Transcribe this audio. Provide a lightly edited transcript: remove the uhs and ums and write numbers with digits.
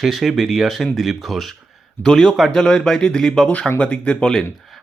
শেষে বেরিয়ে আসেন দিলীপ ঘোষ। দলীয় কার্যালয়ের বাইরে দিলীপবাবু সাংবাদিকদের বলেন,